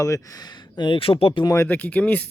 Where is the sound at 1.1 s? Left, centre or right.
Left.